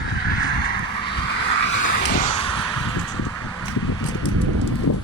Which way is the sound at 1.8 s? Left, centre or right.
Left.